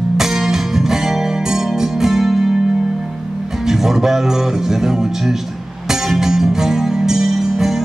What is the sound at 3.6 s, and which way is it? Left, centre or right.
Speech, centre.